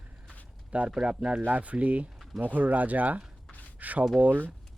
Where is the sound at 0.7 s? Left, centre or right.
Right.